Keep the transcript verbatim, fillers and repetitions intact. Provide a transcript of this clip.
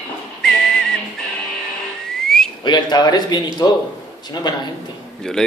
Oiga, el Tavares bien y todo. Si no es buena gente. Yo le